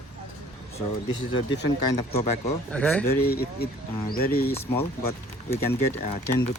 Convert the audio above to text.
So this is a different kind of tobacco. It's very small, but we can get 10 rupees.